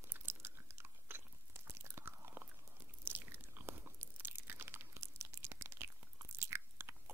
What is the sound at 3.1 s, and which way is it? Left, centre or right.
Crunch, right.